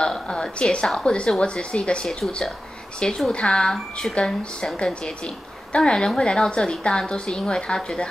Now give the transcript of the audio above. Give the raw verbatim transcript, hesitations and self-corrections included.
呃介绍，或者是我只是一个协助者，协助他去跟神更接近。当然，人会来到这里，当然都是因为他觉得。